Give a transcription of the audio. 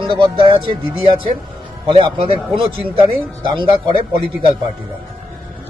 বন্দ্যোপাধ্যায় আছে, দিদি আছেন, ফলে আপনাদের কোনো চিন্তা নেই। দাঙ্গা করে পলিটিক্যাল পার্টিরা।